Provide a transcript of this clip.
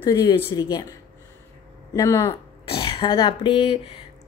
துருவி வச்சுருக்கேன். நம்ம அதை அப்படியே.